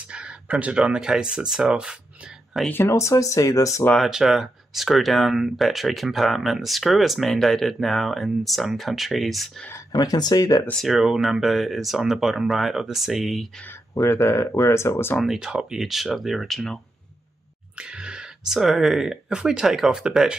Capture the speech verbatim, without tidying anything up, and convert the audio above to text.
Printed on the case itself. Uh, you can also see this larger screw down battery compartment. The screw is mandated now in some countries, and we can see that the serial number is on the bottom right of the C E, where the, whereas it was on the top edge of the original. So if we take off the battery